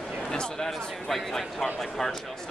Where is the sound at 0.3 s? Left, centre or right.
Centre.